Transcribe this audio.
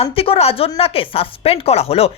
ক্রান্তিকর রাজন্যাকে suspend করা হলো।